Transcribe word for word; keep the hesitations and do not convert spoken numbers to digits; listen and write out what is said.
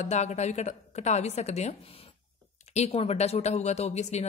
وادھا گھٹا وی گھٹا وی سکدے ہاں۔ ایہہ کون وڈا چھوٹا ہوؤ گا تاں اوبویسلی۔